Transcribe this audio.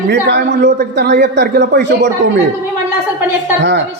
मी काय म्हणलो होतं की त्यांना 1 तारखेला पैसे भरतो मी. तुम्ही म्हणलं असेल, पण 1 तारखेचा.